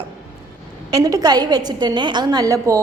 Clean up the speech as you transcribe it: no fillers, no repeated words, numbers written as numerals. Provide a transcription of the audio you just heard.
എന്നിട്ട് കൈ വെച്ചിട്ട് തന്നെ അത് നല്ല